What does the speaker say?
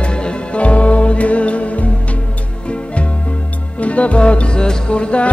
E t'odio, non ti posso scordare.